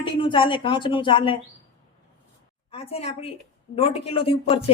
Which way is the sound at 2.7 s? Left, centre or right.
Left.